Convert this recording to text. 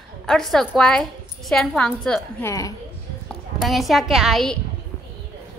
20块钱房子，嘿，等一下给阿姨。